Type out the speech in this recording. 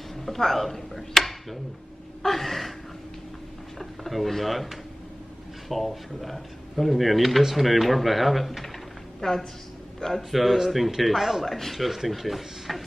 A pile of papers. No. I will not fall for that. I don't even think I need this one anymore, but I have it. That's the Just in case. Pile life. Just in case.